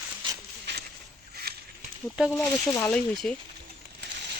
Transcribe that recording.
ভুট্টাগুলো অবশ্য ভালোই হয়েছে।